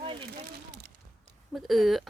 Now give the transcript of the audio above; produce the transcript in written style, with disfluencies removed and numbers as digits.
มึกอือ